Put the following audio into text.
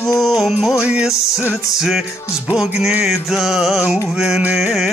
Moje srce zbog nje da uvene.